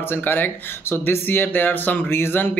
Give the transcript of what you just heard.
Correct. So this year there are some reason.